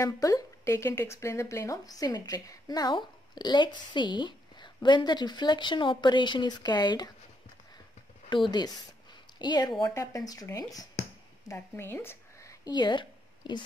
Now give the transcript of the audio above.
Example taken to explain the plane of symmetry. Now let's see when the reflection operation is carried to this. Here what happens, students? That means here is